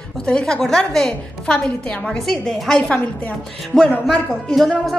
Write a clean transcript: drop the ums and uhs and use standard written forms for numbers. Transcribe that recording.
Os tenéis que acordar de Family Team, ¿a que sí? De Hi Family Team. Bueno, Marcos, ¿y dónde vamos a